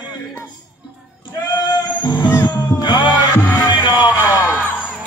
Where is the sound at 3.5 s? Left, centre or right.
Left.